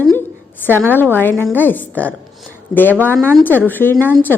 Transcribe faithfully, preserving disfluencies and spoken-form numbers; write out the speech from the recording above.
శనగలు వాయనంగా ఇస్తారు. దేవానాంచ ఋషీణాంచ.